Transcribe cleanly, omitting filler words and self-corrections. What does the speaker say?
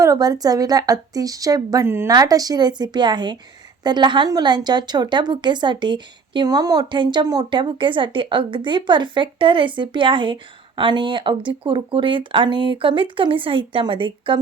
बरोबर चवीला अतिशय भन्नाट अशी रेसिपी आहे. तर लहान मुलांच्या छोट्या भुकेसाठी किंवा मोठ्यांच्या मोठ्या भुकेसाठी अगदी परफेक्ट रेसिपी आहे आणि अगदी कुरकुरीत आणि कमीत कमी साहित्यामध्ये.